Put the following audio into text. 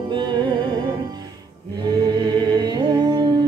El